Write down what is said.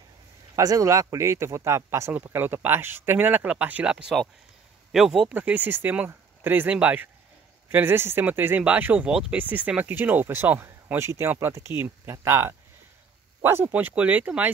Fazendo lá a colheita, eu vou estar passando por aquela outra parte. Terminando aquela parte lá, pessoal, eu vou para aquele sistema 3 lá embaixo. Finalizei esse sistema 3 lá embaixo, eu volto para esse sistema aqui de novo, pessoal. Onde que tem uma planta que já está quase no ponto de colheita, mas